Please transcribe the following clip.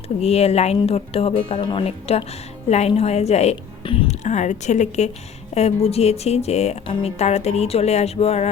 তো গিয়ে লাইন ধরতে হবে, কারণ অনেকটা লাইন হয়ে যায়। আর ছেলেকে বুঝিয়েছি যে আমি তাড়াতাড়ি চলে আসবো। আর